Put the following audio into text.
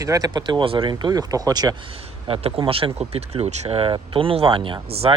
Давайте по ТО зорієнтую, хто хоче таку машинку під ключ. Тонування.